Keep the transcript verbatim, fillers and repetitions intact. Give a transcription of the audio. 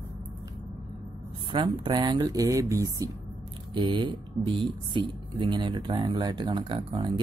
From triangle A B C, A B C ഇതിങ്ങനെ ഒരു ട്രയാങ്കിളായിട്ട് കണക്കാക്കുകയാണെങ്കിൽ.